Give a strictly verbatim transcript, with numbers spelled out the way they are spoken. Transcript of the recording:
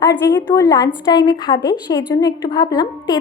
আর যেহেতু ও লাঞ্চ টাইমে খাবে, সেই জন্য একটু ভাবলাম।